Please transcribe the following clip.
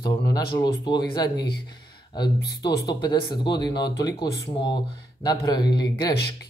Nažalost, u ovih zadnjih 100-150 godina toliko smo napravili greški.